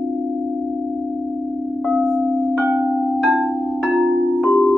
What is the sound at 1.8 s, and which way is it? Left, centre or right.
Singing bowl, centre.